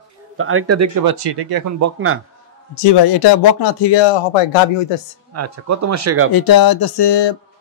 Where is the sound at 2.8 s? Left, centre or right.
Left.